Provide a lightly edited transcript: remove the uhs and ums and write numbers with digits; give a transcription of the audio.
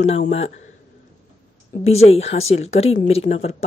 चुनावमा विजय हासिल गरी मिरिक नगर।